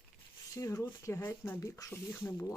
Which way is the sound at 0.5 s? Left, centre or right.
Left.